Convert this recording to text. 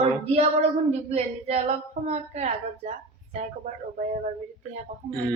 দিয়া বৰষুণ দিবয়ে, নিজে অলপ সময়তকৈ আগত যা, যাই ক'ৰবাত ৰ'বাই পাৰিবি, তেতিয়াহে আকৌ সময়।